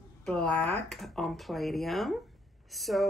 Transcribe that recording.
Black on Palladium. So